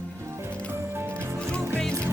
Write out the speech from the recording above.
Служу українському.